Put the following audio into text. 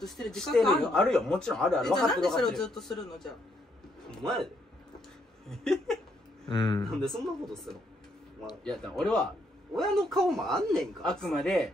としてる自覚あるの？してるよ、あるよ、もちろんあるある。え、じゃあ分かってる。なんでそれをずっとするの、じゃあ。お前で。うん。なんでそんなことするの？いや、だから俺は親の顔もあんねんから。あくまで。